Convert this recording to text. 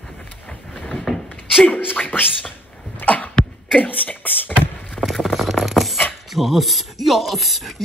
Jeepers creepers. Fiddlesticks. Yes, yes.